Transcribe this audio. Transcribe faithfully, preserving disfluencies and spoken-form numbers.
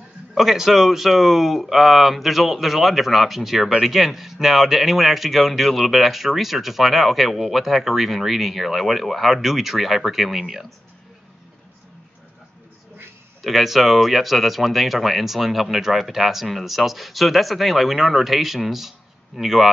Okay, so so um, there's a there's a lot of different options here, but again, now did anyone actually go and do a little bit extra research to find out? Okay, well, what the heck are we even reading here? Like, what? How do we treat hyperkalemia? Okay, so yep, so that's one thing. You're talking about insulin helping to drive potassium into the cells. So that's the thing. Like when you're on rotations and you go out.